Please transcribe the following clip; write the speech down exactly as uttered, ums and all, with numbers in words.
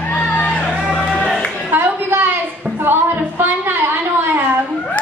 I hope you guys have all had a fun night. I know I have.